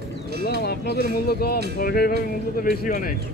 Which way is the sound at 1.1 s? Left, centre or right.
Left.